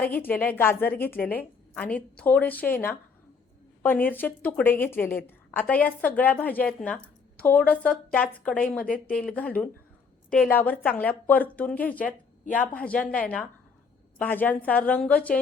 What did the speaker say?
घेतलेले आहे, गाजर घेतलेले आणि थोडेसे ना पनीरचे तुकडे घेतलेले आहेत. आता या सगळ्या भाज्या आहेत ना, थोडंसं त्याच कढईमध्ये तेल घालून तेलावर चांगल्या परतून घ्यायच्यात. या भाज्यांना आहे ना, भाज्यांचा रंग चेंज.